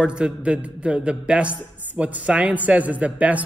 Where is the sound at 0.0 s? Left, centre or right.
Right.